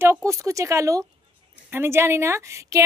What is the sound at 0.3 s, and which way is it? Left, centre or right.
Speech, right.